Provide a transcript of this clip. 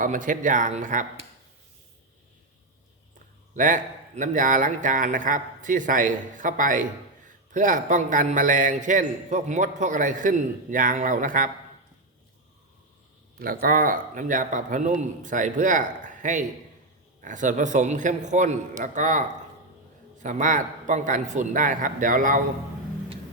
เอามาเช็ดยางนะครับ และน้ำยาล้างจานนะครับ ที่ใส่เข้าไปเพื่อป้องกันแมลงเช่น พวกมดพวกอะไรขึ้นยางเรานะครับ แล้วก็น้ำยาปรับผ้านุ่มใส่เพื่อให้ ส่วนผสมเข้มข้น แล้วก็ สามารถป้องกันฝุ่นได้ครับ เดี๋ยวเรา